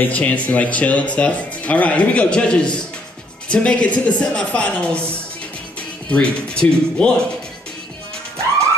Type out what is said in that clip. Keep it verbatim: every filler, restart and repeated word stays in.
A chance to like chill and stuff. All right, here we go, judges. To make it to the semifinals. Three, two, one.